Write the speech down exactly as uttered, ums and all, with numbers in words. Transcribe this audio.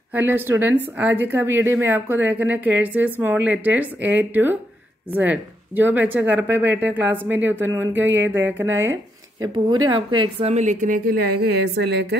Hello students, आज का video में आपको देखना cursive small letters A to Z. जो बच्चे घर पे बैठे क्लास में नहीं होते उनको ये देखना है। ये पूरे आपको एग्जाम में लिखने के लिए आएगा ए से लेकर।